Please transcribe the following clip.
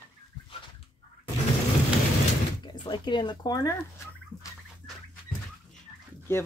You guys like it in the corner? Give